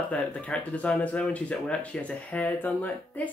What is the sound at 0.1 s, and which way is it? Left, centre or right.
Speech, left.